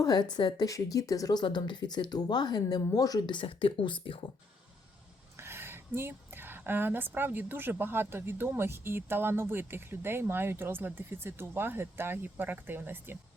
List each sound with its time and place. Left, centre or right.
0.0 s a woman's voice: left
5.4 s a woman's voice: right